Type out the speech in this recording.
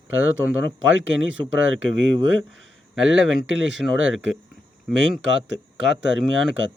கதவை திறந்தோன்னே பால்கனி சூப்பராக இருக்குது. வியூவு நல்ல வென்டிலேஷனோடு இருக்குது. மெயின் காற்று அருமையான காற்று.